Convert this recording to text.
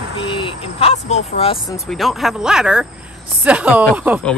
Be impossible for us since we don't have a ladder. So well,